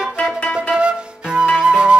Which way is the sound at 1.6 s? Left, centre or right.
Centre.